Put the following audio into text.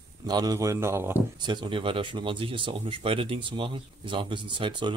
Nadelränder, aber ist jetzt auch nicht weiter schlimm. An sich ist da auch eine Speideding zu machen. Wie gesagt, ein bisschen Zeit sollte